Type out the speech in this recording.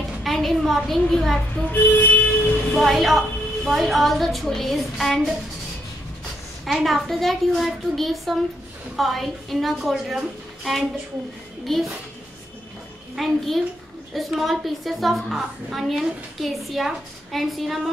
And in morning you have to boil all the choles, and after that you have to give some oil in a cauldron and give small pieces of onion, cassia and cinnamon.